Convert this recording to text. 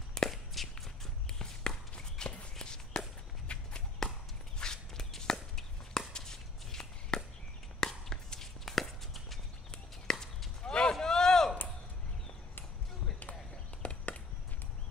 Oh no! Stupid jackass.